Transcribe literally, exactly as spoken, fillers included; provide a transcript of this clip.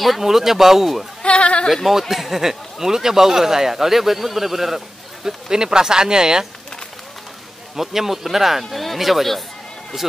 Mood mulutnya bau. Bad mood. Mulutnya bau kalau saya. Kalau dia bad mood bener-bener ini perasaannya ya. Moodnya mood beneran. Nah, ini coba coba. Usus.